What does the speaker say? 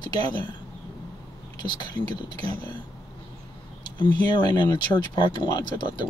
Together. Just couldn't get it together. I'm here right now in a church parking lot 'cause I thought there